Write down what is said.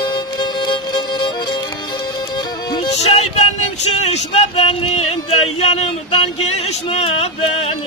Çay benim, çeşme benim de yanımdan geçme benim.